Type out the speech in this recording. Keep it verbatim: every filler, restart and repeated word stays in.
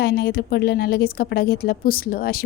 काय नाही तर पडलं ना लगेच कपडा घेतला, पुसलं. अशी.